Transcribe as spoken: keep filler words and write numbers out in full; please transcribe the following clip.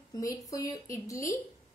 Made for you idli.